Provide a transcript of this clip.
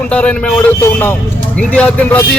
ఉంటారని మేము అడుగుతూ ఉన్నాం. ఇంటి అద్దెను రద్దు.